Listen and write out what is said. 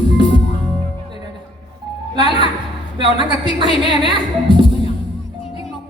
เดี๋ยวๆ ลาละ ไปเอาหนังกระติกมาให้แม่เนี่ย ยิงนก